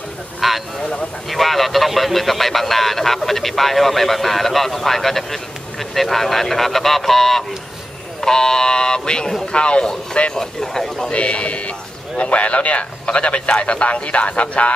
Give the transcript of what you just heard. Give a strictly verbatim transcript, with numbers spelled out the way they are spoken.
อ่านที่ว่าเราจะต้องเหมือนกับไปบางนานะครับ มันจะมีป้ายให้ว่าไปบางนา แล้วก็ทุกคันก็จะขึ้นขึ้นเส้นทางนั้นนะครับ แล้วก็พอ พอวิ่งเข้าเส้น วงแหวนแล้วเนี่ย มันก็จะไปจ่ายสตางค์ที่ด่านทับช้าง